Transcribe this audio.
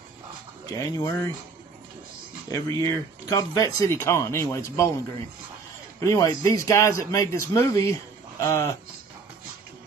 January every year. It's called Vet City Con. Anyway, it's Bowling Green. But anyway, these guys that made this movie,